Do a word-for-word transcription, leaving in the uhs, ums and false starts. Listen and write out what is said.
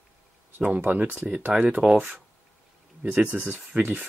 Es sind noch ein paar nützliche Teile drauf. Ihr seht, es ist wirklich